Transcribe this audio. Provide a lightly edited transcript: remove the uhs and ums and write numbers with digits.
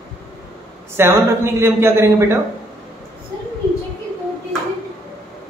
7 रखने के लिए हम क्या करेंगे बेटा? सर नीचे के दो डिजिट।